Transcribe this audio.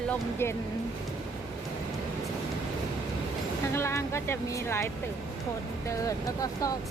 ลมเย็น ข้างล่างก็จะมีหลายตึกคนเดินแล้วก็ซอก